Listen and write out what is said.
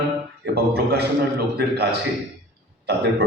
এবং প্রকাশনার লোকদের কাছে তাদের।